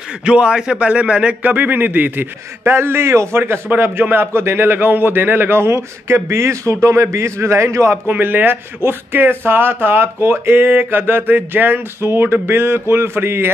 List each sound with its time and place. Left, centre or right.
0.2 s a man's voice: centre; by 8.0 s right
8.1 s a man's voice: right
10.7 s a man's voice: right